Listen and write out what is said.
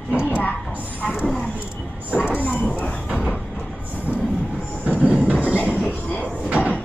次は作並、作並です。 The next station is.